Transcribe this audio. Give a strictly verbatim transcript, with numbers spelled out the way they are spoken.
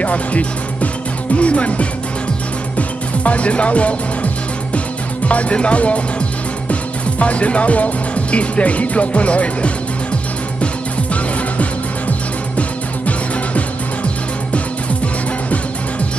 Achtzig. Niemand. Adenauer, Adenauer, Adenauer ist der Hitler von heute.